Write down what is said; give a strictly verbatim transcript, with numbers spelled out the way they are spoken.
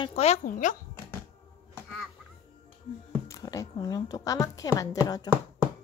할 거야, 공룡? 그래, 공룡 또 까맣게 만들어줘.